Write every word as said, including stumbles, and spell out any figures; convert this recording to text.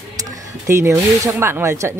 Thì nếu như các bạn mà chạy.